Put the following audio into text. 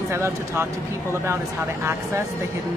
I love to talk to people about is how to access the hidden